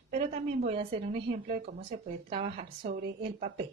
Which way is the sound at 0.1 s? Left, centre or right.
Right.